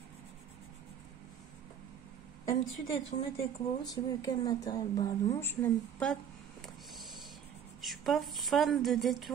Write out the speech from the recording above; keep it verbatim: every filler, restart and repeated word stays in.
Aimes-tu détourner tes coups? Si oui, quel matériel? Bah non, je n'aime pas. Je suis pas fan de détourner.